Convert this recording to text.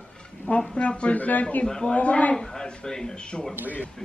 Okra for Zaki boy. Has been short-lived.